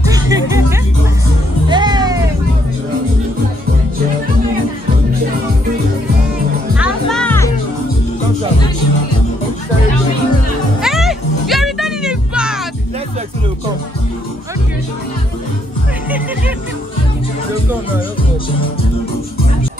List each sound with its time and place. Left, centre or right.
0.0 s music: centre
6.8 s music: centre
10.8 s music: centre